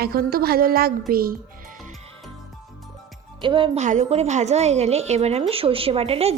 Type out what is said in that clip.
এখন তো ভালো লাগবেই। এবার ভালো করে ভাজা হয়ে গেলে এবার আমি সর্ষে বাটাটা।